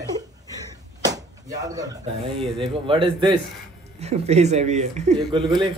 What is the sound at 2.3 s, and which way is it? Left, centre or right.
A man's voice, centre.